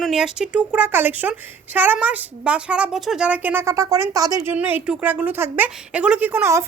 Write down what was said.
নিয়ে আসছি টুকরা কালেকশন। সারা মাস বা সারা বছর যারা কেনাকাটা করেন তাদের জন্য এই টুকরাগুলো থাকবে। এগুলো কি কোনো অফ?